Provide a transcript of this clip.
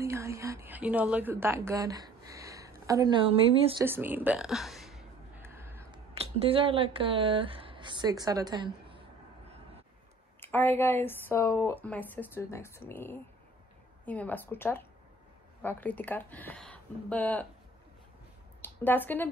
Yada, yada, you know, look that good. I don't know, maybe it's just me, but these are like a 6 out of 10. Alright guys, so my sister's next to me. Y me va a escuchar, va a criticar, but that's gonna